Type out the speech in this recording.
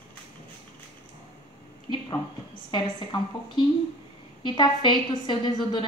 E pronto, espera secar um pouquinho e tá feito o seu desodorante.